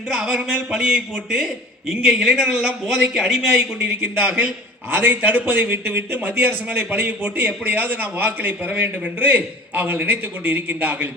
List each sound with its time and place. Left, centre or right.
0.1 s a man's voice: centre
3.8 s a man's voice: right